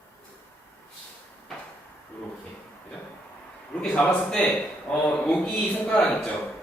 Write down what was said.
이렇게, 그죠? 이렇게 잡았을 때 여기 손가락 있죠?